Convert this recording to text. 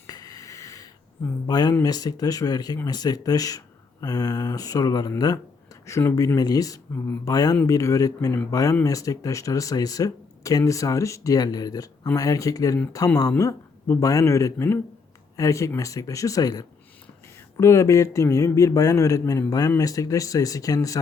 Bayan meslektaş ve erkek meslektaş sorularında şunu bilmeliyiz. Bayan bir öğretmenin bayan meslektaşları sayısı kendisi hariç diğerleridir. Ama erkeklerin tamamı bu bayan öğretmenin erkek meslektaşı sayılır. Burada da belirttiğim gibi bir bayan öğretmenin bayan meslektaş sayısı kendisi